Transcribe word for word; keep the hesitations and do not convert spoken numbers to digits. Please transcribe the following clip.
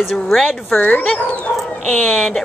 Is Redford, and